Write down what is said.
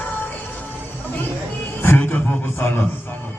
Future focus ആണ്.